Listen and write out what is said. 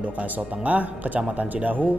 Bondokaso Tengah, Kecamatan Cidahu,